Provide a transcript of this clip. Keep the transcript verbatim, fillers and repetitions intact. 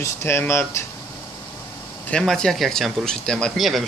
Temat... Temat, jak ja chciałem poruszyć temat? Nie wiem.